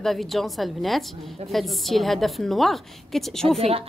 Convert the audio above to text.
دافيد جونز البنات في هذا ال style هذا في ال noir. كتشوفي.